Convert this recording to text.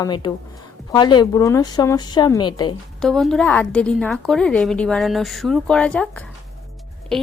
Tomato, ফলে ব্রণর সমস্যা মেটে। তো বন্ধুরা, আর দেরি না করে রেমেডি বানানো শুরু করা যাক। এই